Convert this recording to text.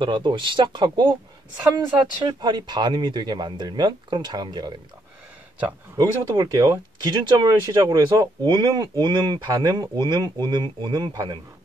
하더라도 시작하고 3, 4, 7, 8이 반음이 되게 만들면 그럼 장음계가 됩니다. 자, 여기서부터 볼게요. 기준점을 시작으로 해서 온음, 온음, 반음, 온음, 온음, 온음, 반음.